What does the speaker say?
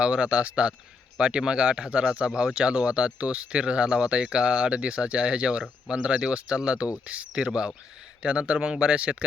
वावरात असतात. पाठीमागं 8,000चा भाव चालू होता, तो स्थिर झाला होता एका 8 दिवसाच्या ह्याच्यावर, 15 दिवस चालला तो स्थिर भाव. त्यानंतर मग बऱ्याच शेतकऱ्या.